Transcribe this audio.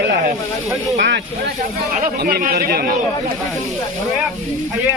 પાંચ. અમીન કરજો એમાં.